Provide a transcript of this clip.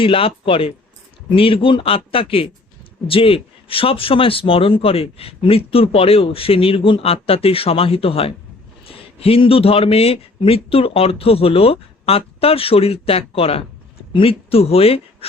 লাভ করে। নির্গুণ আত্মাকে যে সব সময় স্মরণ করে, মৃত্যুর পরেও সে নির্গুণ আত্মাতেই সমাহিত হয়। হিন্দু ধর্মে মৃত্যুর অর্থ হল আত্মার শরীর ত্যাগ করা, মৃত্যু হয়ে।